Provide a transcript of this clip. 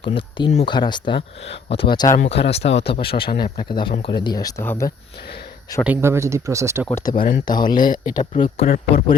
কোনো তিন মুখা রাস্তা অথবা চার মুখা রাস্তা অথবা শ্মশানে আপনাকে দাফন করে দিয়ে আসতে হবে। সঠিকভাবে যদি প্রসেসটা করতে পারেন তাহলে এটা প্রয়োগ করার পরপরই।